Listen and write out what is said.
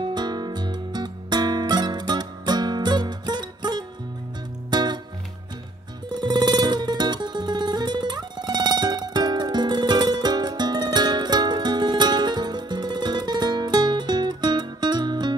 (no speech)